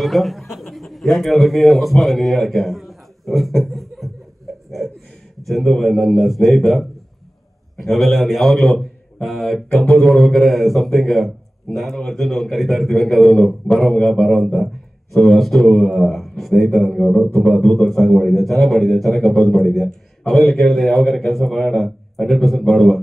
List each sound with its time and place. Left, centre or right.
0.0 s a man's voice: centre
4.6 s a sound: centre
5.5 s a man's voice: centre
15.1 s a man's voice: centre
17.3 s speech: left
17.6 s a man's voice: centre